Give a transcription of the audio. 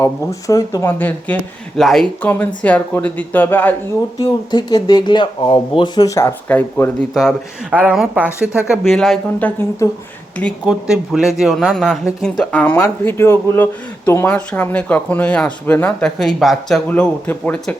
অবশ্যই তোমাদেরকে like, comment, share করে দিতে হবে। আর ইউটিউব থেকে দেখলে অবশ্যই সাবস্ক্রাইব করে দিতে হবে। আর আমার পাশে থাকা বেল আইকনটা কিন্তু ক্লিক করতে ভুলে যেও না, নাহলে কিন্তু আমার ভিডিওগুলো তোমার সামনে কখনোই আসবে না। দেখো এই বাচ্চাগুলো উঠে পড়েছে।